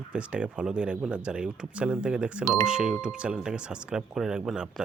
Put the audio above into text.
পেজটাকে ফলো দিয়ে রাখবেন। আর যারা ইউটিউব চ্যানেল থেকে দেখছেন অবশ্যই ইউটিউব চ্যানেলটাকে সাবস্ক্রাইব করে রাখবেন। আপনার।